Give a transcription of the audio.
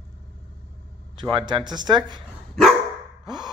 Do you want a dentist stick?